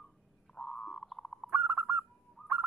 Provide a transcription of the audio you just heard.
(no speech)